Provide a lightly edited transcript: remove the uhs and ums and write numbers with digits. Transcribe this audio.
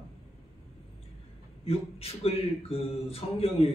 육축을 그 성경에.